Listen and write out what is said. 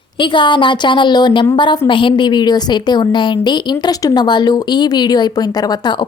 ఇక నా ఛానల్లో number of mehndi videos అయితే ఉన్నాయండి. ఇంట్రెస్ట్ ఉన్న వాళ్ళు ఈ వీడియో అయిపోయిన తర్వాత.